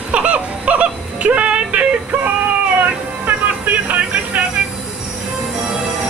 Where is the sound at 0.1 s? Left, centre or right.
Right.